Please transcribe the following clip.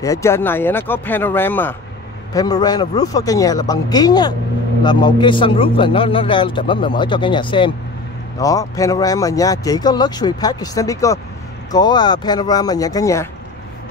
Thì ở trên này nó có panorama, panorama roof ở cái nhà là bằng kiếng á, là một cái sunroof là nó ra chậm mà mở cho cả nhà xem. Đó, panorama nha, chỉ có luxury package nó mới có panorama nha cả nhà.